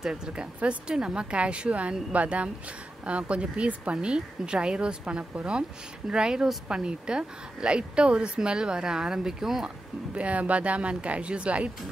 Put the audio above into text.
எடுத்திருக்கேன். ஃபஸ்ட்டு நம்ம cashew and பதாம் கொஞ்சம் பீஸ் பண்ணி ட்ரை ரோஸ்ட் பண்ண போகிறோம். ட்ரை ரோஸ்ட் பண்ணிவிட்டு லைட்டாக ஒரு ஸ்மெல் வர ஆரம்பிக்கும். பதாம் and cashews light.